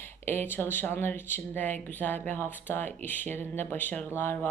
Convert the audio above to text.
Çalışanlar için de güzel bir hafta, iş yerinde başarılar var.